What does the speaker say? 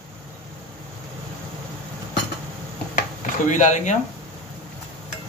इसको भी हिला लेंगे हम।